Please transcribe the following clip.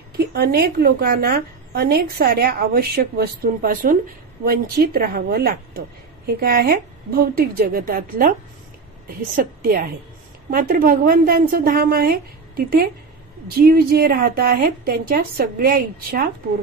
की अनेक लोकांना अनेक साऱ्या आवश्यक वस्तूंपासून वंचित राहावं लागतं. हे काय आहे? भौतिक जगतातलं हे सत्य आहे. मात्र भगवंतांचं धाम आहे, तिथे जीव जे राहत आहेत त्यांच्या सगळ्या इच्छा पूर्ण.